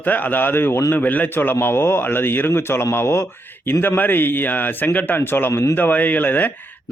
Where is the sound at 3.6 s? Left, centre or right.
Left.